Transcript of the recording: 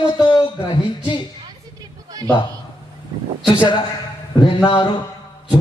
గ్రహించి బా చూసారా, విన్నారు.